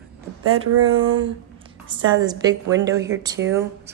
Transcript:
The bedroom. Just have this big window here too.